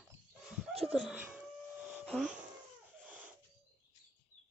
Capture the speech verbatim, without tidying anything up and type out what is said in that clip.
क्या कर रहा है? हाँ।